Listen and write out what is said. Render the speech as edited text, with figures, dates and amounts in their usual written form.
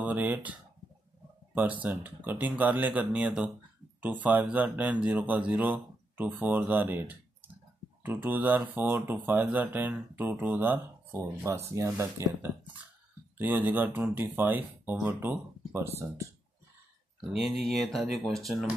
8%। Cutting कर ले करनी है तो 2 5 ज़ा 10, 0 का 0, 2 4 ज़ा 8, 2 2 ज़ा 4, 2 5 ज़ा 10, 2 2 ज़ा 4, बस यहाँ तक ही आता है। तो ये हो जाएगा 25/2%। ये जी ये था जी क्वेश्चन नंबर।